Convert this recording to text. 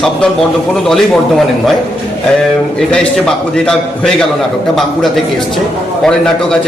সব দল কোনো দলই বর্ধমানের নয়। এটা এসছে বাঁকুড়া, যেটা হয়ে গেল নাটকটা বাঁকুড়া থেকে এসছে। পরের নাটক আছে।